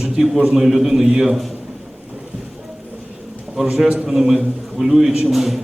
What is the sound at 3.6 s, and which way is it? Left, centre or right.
A man's voice, centre.